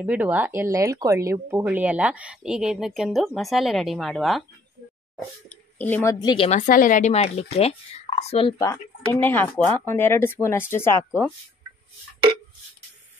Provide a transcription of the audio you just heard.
ಬಿಡುವ, ಎಲ್ಲ ಎಳ್ಕೊಳ್ಳಿ ಉಪ್ಪು ಹುಳಿ ಎಲ್ಲ. ಈಗ ಇದಕ್ಕೊಂದು ಮಸಾಲೆ ರೆಡಿ ಮಾಡುವ. ಇಲ್ಲಿ ಮೊದಲಿಗೆ ಮಸಾಲೆ ರೆಡಿ ಮಾಡಲಿಕ್ಕೆ ಸ್ವಲ್ಪ ಎಣ್ಣೆ ಹಾಕುವ, ಒಂದೆರಡು ಸ್ಪೂನಷ್ಟು ಸಾಕು.